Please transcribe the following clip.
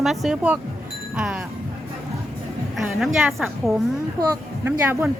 มาซื้อพวก น้ำยาสระผมพวกน้ำยาบ้วน